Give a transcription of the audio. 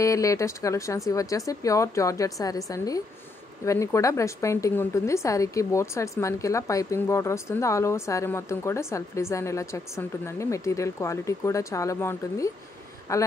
Latest collections ఇవి వచ్చేసి pure georgette saris అండి. ఇవన్నీ కూడా బ్రష్ పెయింటింగ్ ఉంటుంది. శారీకి బోత్ సైడ్స్ మనకి ఇలా పైపింగ్ బార్డర్ వస్తుంది. ఆల్ ఓవర్ శారీ మొత్తం కూడా సెల్ఫ్ డిజైన్ ఇలా చెక్స్ ఉంటుందండి. మెటీరియల్ క్వాలిటీ కూడా చాలా బాగుంటుంది. అలా.